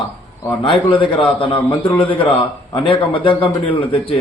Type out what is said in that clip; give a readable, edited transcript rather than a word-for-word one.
నాయకుల దగ్గర, తన మంత్రుల దగ్గర అనేక మద్యం కంపెనీలను తెచ్చి.